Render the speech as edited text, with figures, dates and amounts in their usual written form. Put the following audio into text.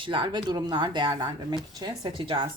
Kişiler ve durumlar değerlendirmek için seçeceğiz.